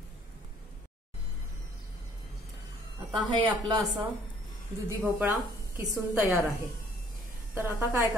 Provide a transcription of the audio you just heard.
आता हे आपला असा दुधी भोपळा किसून तयार आहे. तर आता काय